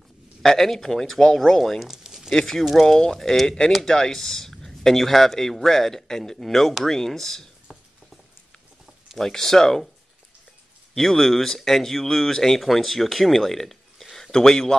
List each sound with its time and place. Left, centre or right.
0.4 s speech: centre
1.8 s a sound: centre
2.3 s speech: centre
3.4 s speech: left
9.2 s speech: centre
11.0 s speech: centre